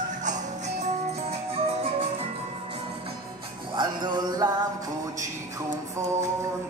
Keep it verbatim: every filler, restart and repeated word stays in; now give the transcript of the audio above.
Quando il lampo ci confonde.